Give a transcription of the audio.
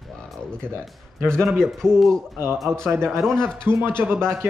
Wow, look at that. There's gonna be a pool outside there. I don't have too much of a backyard.